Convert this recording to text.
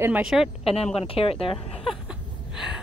In my shirt, and then I'm gonna carry it there.